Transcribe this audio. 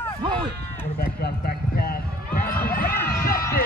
Throw it. Quarterback drops back to pass. Pass is intercepted.